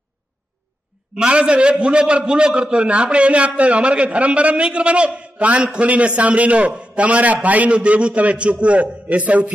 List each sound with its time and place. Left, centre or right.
1.1 s a man's voice: centre